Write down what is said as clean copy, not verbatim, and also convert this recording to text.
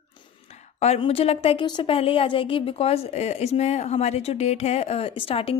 और मुझे लगता है कि उससे पहले ही आ जाएगी, because इसमें हमारे जो डेट है स्टार्टिंग।